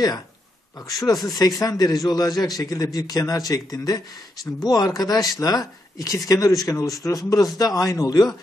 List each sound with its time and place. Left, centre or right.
0.8 s a man's voice: left